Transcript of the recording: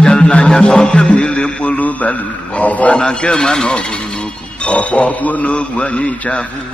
N'anya sọ nke mmiri mkpụrụ baluru mana nke ma na ọ bụrụ n'okwu kwuo n'ogwu anyị ncha ahụ.